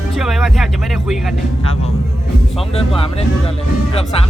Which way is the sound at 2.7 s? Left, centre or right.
Centre.